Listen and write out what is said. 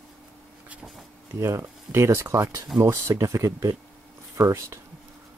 The data is clocked most significant bit first.